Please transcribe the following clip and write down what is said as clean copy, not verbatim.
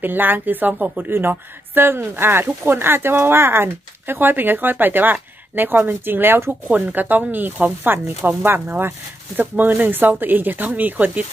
เป็นล้านคือช่องของคนอื่นเนาะ ເຊິ່ງທຸກຄົນອາດຈະເວົ້າວ່າ ຄ່ອຍໆເປັນຄ່ອຍໆໄປ ແຕ່ວ່າໃນຄວາມເປັນຈິງແລ້ວທຸກຄົນກໍຕ້ອງມີຄວາມຝັນ ມີຄວາມຫວັງນະວ່າ ສັກມື້ໜຶ່ງຊ່ອງຕົວເອງຈະຕ້ອງມີຄົນຕິດ